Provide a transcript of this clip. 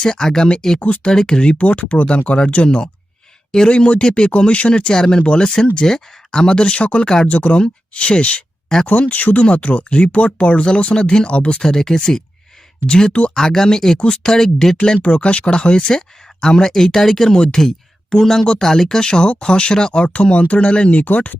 আগামী 21 তারিখ রিপোর্ট প্রদান করার জন্য। এরই মধ্যে পে কমিশনের চেয়ারম্যান বলেছেন যে আমাদের সকল কার্যক্রম শেষ, এখন শুধুমাত্র রিপোর্ট পর্যালোচনাধীন অবস্থায় রেখেছি। যেহেতু আগামী 21 তারিখ ডেডলাইন প্রকাশ করা হয়েছে, আমরা এই তারিখের মধ্যেই পূর্ণাঙ্গ তালিকা সহ খসড়া অর্থ মন্ত্রণালয়ের নিকট।